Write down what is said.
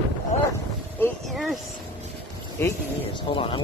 8 years? 8 years. Hold on.